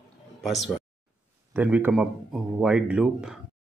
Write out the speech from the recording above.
Password. Then we come up void loop.